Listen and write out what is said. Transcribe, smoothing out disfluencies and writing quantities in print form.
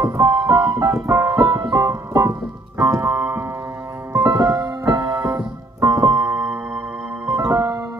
(no speech)